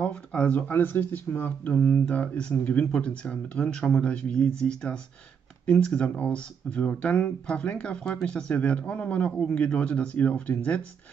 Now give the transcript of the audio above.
Also alles richtig gemacht, da ist ein Gewinnpotenzial mit drin. Schauen wir gleich, wie sich das insgesamt auswirkt. Dann Pavlenka, freut mich, dass der Wert auch nochmal nach oben geht, Leute, dass ihr auf den setzt.